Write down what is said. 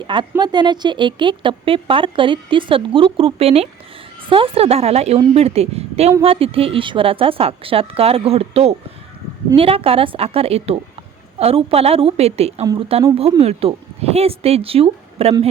आत्मज्ञानाचे एक एक टप्पे पार करीत ती सद्गुरु कृपेने सहस्रधाराला येऊन भिडते. तेव्हा तिथे ईश्वराचा साक्षात्कार घडतो. निराकारास आकार येतो, अरूपाला रूप येते, अमृतानुभव मिळतो. हेच ते जीव ब्रह्म.